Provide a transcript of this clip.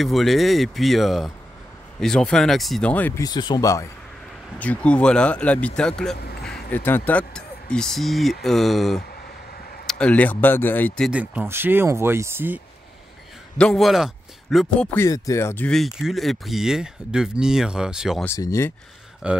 Volé et puis ils ont fait un accident et puis se sont barrés. Du coup voilà, l'habitacle est intact. Ici, l'airbag a été déclenché, on voit ici. Donc voilà, le propriétaire du véhicule est prié de venir se renseigner.